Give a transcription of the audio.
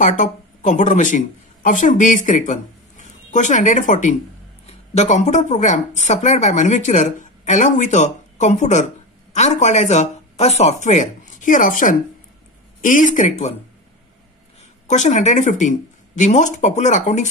Part of computer machine. Option B is correct one. Question 114. The computer program supplied by manufacturer along with a computer are called as a software. Here option A is correct one. Question 115. The most popular accounting